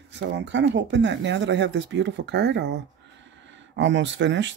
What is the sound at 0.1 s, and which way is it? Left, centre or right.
Speech, right.